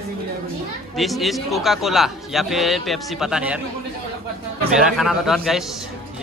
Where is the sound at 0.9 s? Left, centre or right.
Centre.